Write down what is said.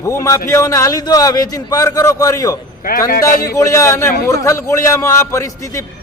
ભૂમાફિયાઓને આલી દો, આ વેચીને પાર કરો કર્યો. ચંદાજી ગોળિયા અને મોરથલ ગોળિયામાં આ પરિસ્થિતિ.